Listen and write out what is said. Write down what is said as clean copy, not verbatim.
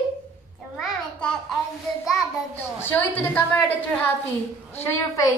Mama, dad, and the dada door. Show it to the camera that you're happy. Show your face.